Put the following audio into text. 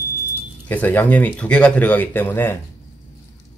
그래서 양념이 두 개가 들어가기 때문에.